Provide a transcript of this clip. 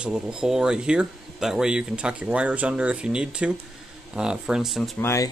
There's a little hole right here. That way you can tuck your wires under if you need to. For instance, my